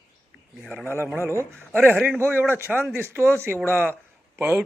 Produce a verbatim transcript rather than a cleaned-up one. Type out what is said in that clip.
मी हरणाला म्हणालो, अरे हरिण भाऊ, एवढा छान दिसतोस, एवढा पळ.